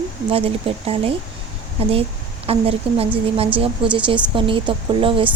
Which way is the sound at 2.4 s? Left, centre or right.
Right.